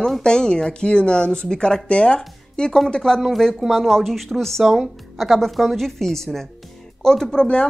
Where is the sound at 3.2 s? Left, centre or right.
Centre.